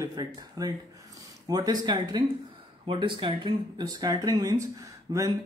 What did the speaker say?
Effect, right? What is scattering? What is scattering? Scattering means when